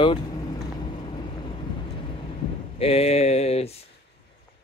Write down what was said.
Is.